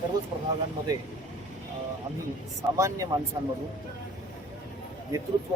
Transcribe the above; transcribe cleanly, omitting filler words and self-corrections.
सर्वच प्रभागांमध्ये आम्ही सामान्य माणसांमधून नेतृत्व.